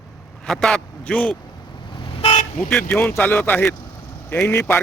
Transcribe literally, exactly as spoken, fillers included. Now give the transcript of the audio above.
हातात जीव मुठीत घेऊन चालवत आहेत. यांनी पार्क.